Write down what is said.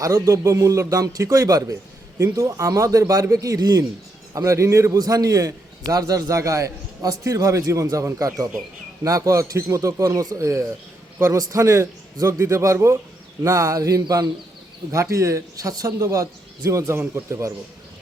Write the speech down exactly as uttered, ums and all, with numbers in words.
আরও দ্রব্যমূল্যের দাম ঠিকই বাড়বে, কিন্তু আমাদের বাড়বে কি ঋণ। আমরা ঋণের বোঝা নিয়ে যার যার জায়গায় অস্থিরভাবে জীবনযাপন কাটাবো, না ঠিকমতো কর্ম কর্মস্থানে যোগ দিতে পারবো, না ঋণ পান ঘাটিয়ে স্বাচ্ছন্দ্যবাদ জীবনযাপন করতে পারবো।